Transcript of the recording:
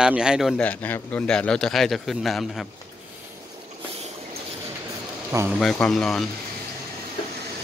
น้ำอย่าให้โดนแดดนะครับ โดนแดดแล้วจะไข้จะขึ้นน้ำนะครับ ปล่องระบายความร้อน